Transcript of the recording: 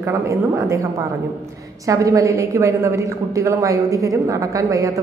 എന്നും അദ്ദേഹം പറഞ്ഞു. ശബരിമലയിലേക്ക് വരുന്നവരിൽ കുട്ടികളും വയോധികരും നടക്കാൻ വയ്യാത്തവരും.